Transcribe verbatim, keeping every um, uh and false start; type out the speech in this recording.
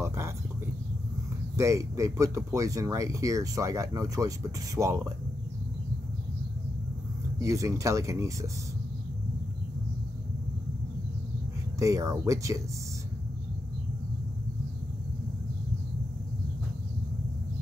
Telepathically. They, they put the poison right here, so I got no choice but to swallow it. Using telekinesis. They are witches.